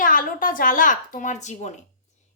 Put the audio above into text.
আলোটা জ্বালাক তোমার জীবনে।